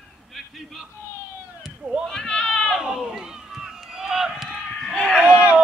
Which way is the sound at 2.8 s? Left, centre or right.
Centre.